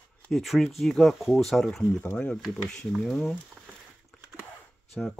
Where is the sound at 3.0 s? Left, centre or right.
Centre.